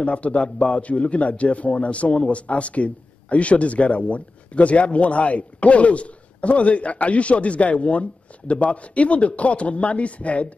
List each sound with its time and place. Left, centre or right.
0.0 s a man's voice: left